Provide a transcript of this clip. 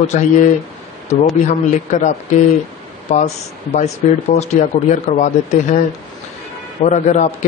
चाहिए तो वो भी हम लिखकर आपके पास by speed post या कुरियर करवा देते हैं। और अगर आपके